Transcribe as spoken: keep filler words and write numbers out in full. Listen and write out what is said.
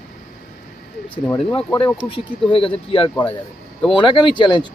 Cinema টিনেমা করে, ও খুব শিক্ষিত হয়ে গেছে, কি আর করা যাবে। এবং ওনাকে আমি চ্যালেঞ্জ।